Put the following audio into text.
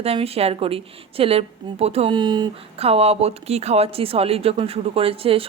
আমি শেয়ার করি। ছেলের প্রথম খাওয়া, কী খাওয়াচ্ছি, সলিড যখন শুরু করেছে।